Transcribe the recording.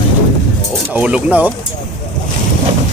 Oh, nahulog na oh.